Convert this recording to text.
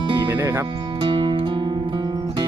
E minor ครับ D.